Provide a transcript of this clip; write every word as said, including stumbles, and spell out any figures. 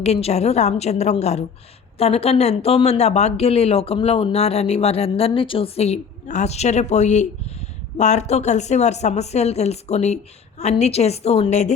ముగించారు రామచంద్రం గారు. తనకన్నా ఎంతోమంది అభాగ్యులు ఈ లోకంలో ఉన్నారని వారందరినీ చూసి ఆశ్చర్యపోయి వారితో కలిసి వారి సమస్యలు తెలుసుకొని అన్నీ చేస్తూ ఉండేది.